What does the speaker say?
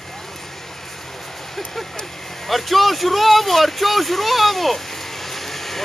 Arčiau žiūrovų, arčiau žiūrovų!